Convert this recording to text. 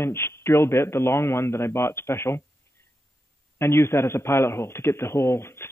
Inch drill bit, the long one that I bought special, and use that as a pilot hole to get the hole.